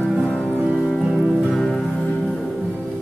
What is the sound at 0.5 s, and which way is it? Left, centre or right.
Music, right.